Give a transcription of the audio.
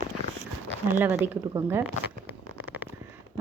நல்லா வதக்கி விட்டுக்கோங்க.